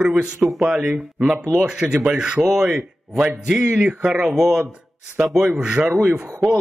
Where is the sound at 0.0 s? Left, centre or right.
Centre.